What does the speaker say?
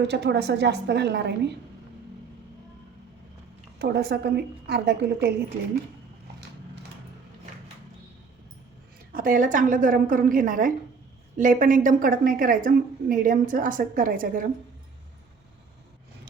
थोडंसं जास्त घालणार आहे मी, थोडंसं कमी, अर्धा किलो तेल घेतले मी. आता याला चांगलं गरम करून घेणार आहे. लय पण एकदम कडक नाही करायचं, मीडियमचं असं करायचं गरम.